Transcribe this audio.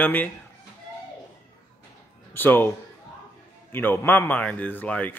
Me? So, you know, my mind is like,